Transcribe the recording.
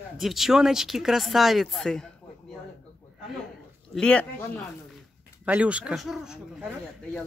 Девчоночки красавицы. Валюшка.